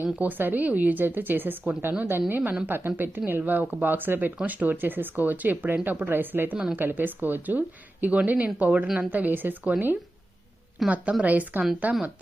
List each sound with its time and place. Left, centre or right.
0.0 s speech: right
10.8 s speech: right